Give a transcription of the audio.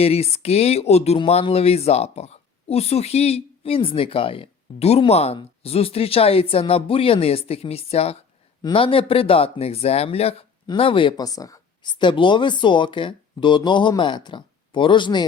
Різкий одурманливий запах. У сухій він зникає. Дурман зустрічається на бур'янистих місцях, на непридатних землях, на випасах. Стебло високе, до 1 метра, порожнисте.